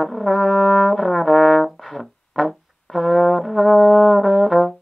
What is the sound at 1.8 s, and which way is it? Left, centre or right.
Music, centre.